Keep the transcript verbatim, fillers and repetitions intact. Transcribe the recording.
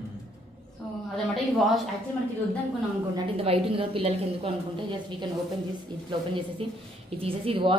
So అదనమాట. ఇది wash actual మనకి ఇది వద్దనుకున్నాం అనుకోండి, అంటే ఇంత వైట్ ఉంది కదా పిల్లలకి ఎందుకు అనుకుంటే just we can open this, ఇట్లా ఓపెన్ చేసేసి ఇది తీసేసి ఇది వాష్.